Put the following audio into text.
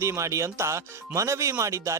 ಮಾಡಿ ಅಂತ ಮನವಿ ಮಾಡಿದ್ದಾರೆ.